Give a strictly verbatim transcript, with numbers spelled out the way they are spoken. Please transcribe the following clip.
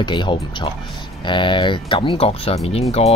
幾好，唔錯。誒、感覺上面應該。